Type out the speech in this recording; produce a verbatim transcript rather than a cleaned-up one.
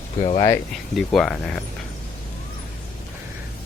เผื่อไว้ดีกว่านะครับ